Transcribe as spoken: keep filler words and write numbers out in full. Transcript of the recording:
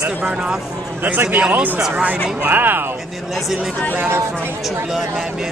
Vernoff from Grey's That's like the Anatomy was All-Stars. writing. Wow. And then Leslie Linka Glatter from True Blood, Mad Men.